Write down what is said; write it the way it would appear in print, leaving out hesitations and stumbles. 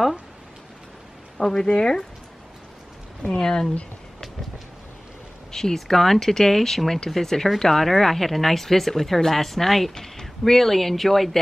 Over there. And she's gone today. She went to visit her daughter. I had a nice visit with her last night. Really enjoyed that.